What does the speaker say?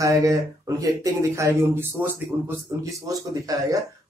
गए, उनकी एक्टिंग दिखाई गई, उनकी सोच को दिखाया गया।